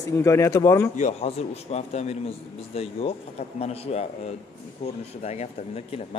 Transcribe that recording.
Imkoniyati bormi? Yo'q, hozir ushbu avtomobilimiz bizda yo'q, faqat mana shu ko'rinishidagi avtomobillar keladi.